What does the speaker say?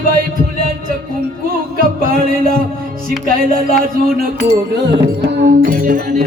बाई फुल्यांचं कुंकू कपाळीला, शिकायला लाजू नको ग.